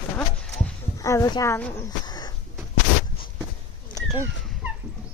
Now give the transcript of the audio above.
En we gaan kijken.